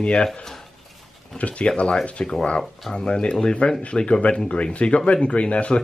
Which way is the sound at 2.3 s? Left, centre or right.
Left.